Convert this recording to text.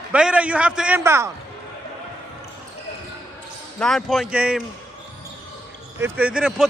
Beta, you have to inbound. 9-point game. If they didn't put